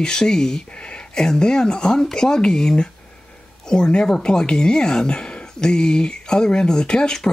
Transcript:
AC and then unplugging or never plugging in the other end of the test